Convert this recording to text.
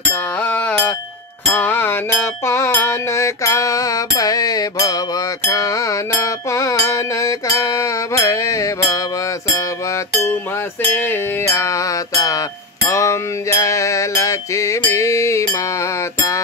खान पान का वैभव, खान पान का वैभव सब तुमसे आता। ओम जय लक्ष्मी माता।